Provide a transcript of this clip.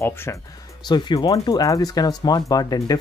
option. So if you want to have this kind of SmartBar, then